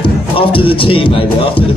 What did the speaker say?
After the tea, maybe, after the